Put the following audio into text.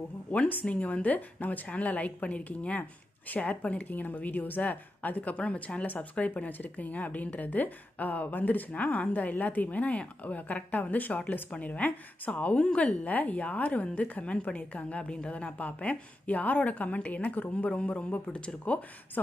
Once நீங்கள் வந்து நம்ம சேனலை லைக் பண்ணியிருக்கீங்க, ஷேர் பண்ணியிருக்கீங்க நம்ம வீடியோஸை, அதுக்கப்புறம் நம்ம சேனலை சப்ஸ்கிரைப் பண்ணி வச்சுருக்கீங்க அப்படின்றது வந்துடுச்சுன்னா அந்த எல்லாத்தையுமே நான் கரெக்டாக வந்து ஷார்ட் லிஸ்ட் பண்ணிடுவேன். ஸோ அவங்களில் யார் வந்து கமெண்ட் பண்ணியிருக்காங்க அப்படின்றத நான் பார்ப்பேன். யாரோட கமெண்ட் எனக்கு ரொம்ப ரொம்ப ரொம்ப பிடிச்சிருக்கோ ஸோ